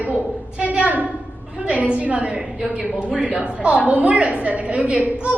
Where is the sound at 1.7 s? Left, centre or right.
Right.